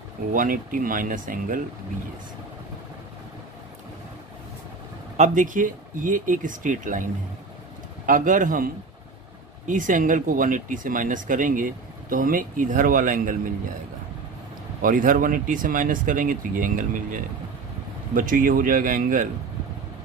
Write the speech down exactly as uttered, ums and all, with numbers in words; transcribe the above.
one eighty minus angle B A C। अब देखिए, ये एक स्ट्रेट लाइन है। अगर हम इस एंगल को वन एट्टी से माइनस करेंगे तो हमें इधर वाला एंगल मिल जाएगा और इधर वन एट्टी से माइनस करेंगे तो ये एंगल मिल जाएगा। बच्चों, ये हो जाएगा एंगल।